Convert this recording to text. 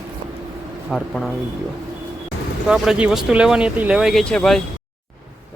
હાર પણ આવી ગયો. તો આપણે જે વસ્તુ લેવાની હતી લેવાઈ ગઈ છે ભાઈ.